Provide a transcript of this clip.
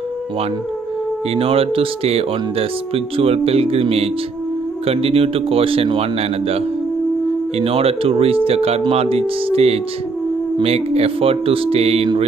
1. In order to stay on the spiritual pilgrimage, continue to caution one another. In order to reach the Karmateet stage, make effort to stay in